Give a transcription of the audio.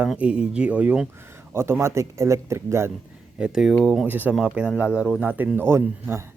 AEG o yung Automatic Electric Gun. Ito yung isa sa mga pinanlalaro natin noon.